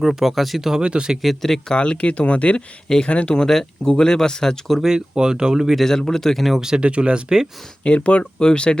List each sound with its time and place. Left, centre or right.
0.0 s speech: centre
0.8 s speech: right
1.2 s speech: centre
1.7 s speech: left
3.3 s speech: centre
4.8 s speech: centre
5.7 s speech: centre
6.6 s speech: centre
6.8 s speech: right
7.9 s speech: left